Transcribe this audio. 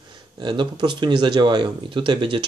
no po prostu nie zadziałają. I tutaj będzie